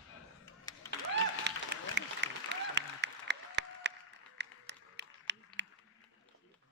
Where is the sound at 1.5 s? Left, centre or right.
Right.